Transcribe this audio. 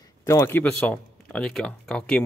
Então aqui, pessoal, olha aqui, ó, o carro queimou.